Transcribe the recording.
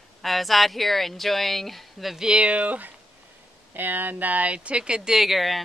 I was out here enjoying the view, and I took a digger.